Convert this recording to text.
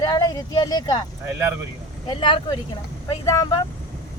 ഒരാളെ ഇരുത്തിയാലേക്കാ. എല്ലാവർക്കും ഇരിക്കണം. എല്ലാവർക്കും ഇരിക്കണം. അപ്പൊ ഇതാകുമ്പം.